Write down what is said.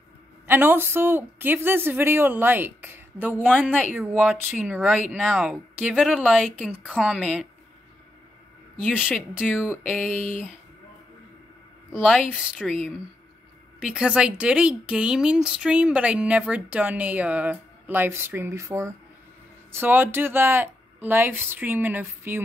And also, give this video a like. The one that you're watching right now. Give it a like and comment. You should do a live stream. Because I did a gaming stream, but I never done a live stream before. So I'll do that live stream in a few